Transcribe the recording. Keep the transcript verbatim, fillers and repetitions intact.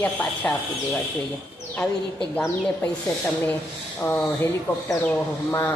પાછા આપી દેવા જોઈએ. આવી રીતે ગામને પૈસે તમે હેલિકોપ્ટરોમાં.